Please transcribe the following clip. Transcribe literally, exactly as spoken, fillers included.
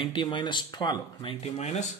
Ninety minus twelve, ninety minus.